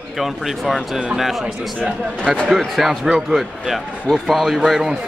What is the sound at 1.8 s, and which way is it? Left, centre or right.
Speech, centre.